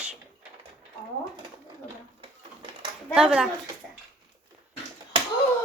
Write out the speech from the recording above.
O, dobra. Dobra. Już chcę.